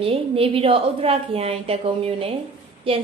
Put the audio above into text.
နေပြည်တော် ဥတ္တရခရိုင် တပ်ကုန်းမြို့နယ် ပြန်